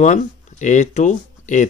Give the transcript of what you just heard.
1, A2, A।